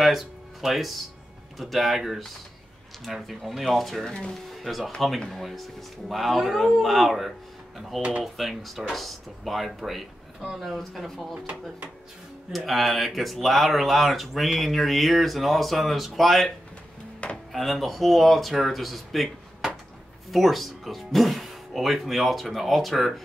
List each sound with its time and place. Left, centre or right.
0.0 s music: centre
0.6 s speech: centre
4.0 s speech: centre
4.5 s speech: centre
12.5 s speech: centre